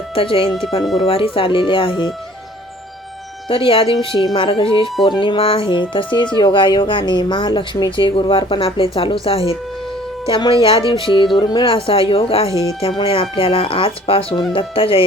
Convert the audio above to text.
दत्त जयंती पण गुरुवारीच आलेली आहे. तर या दिवशी मार्गशीर्ष पौर्णिमा आहे. तसेच योगायोगाने महालक्ष्मीचे गुरुवार पण आपले चालूच आहेत. त्यामुळे या दिवशी दुर्मिळ असा योग आहे. त्यामुळे आपल्याला आजपासून दत्त जयंती.